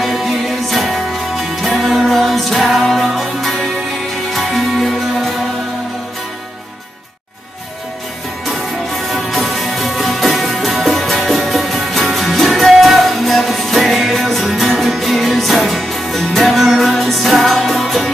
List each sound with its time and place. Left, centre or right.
0.0 s music: centre
8.5 s music: centre